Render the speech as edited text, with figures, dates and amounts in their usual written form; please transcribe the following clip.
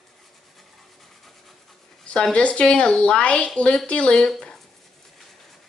So I'm just doing a light loop-de-loop.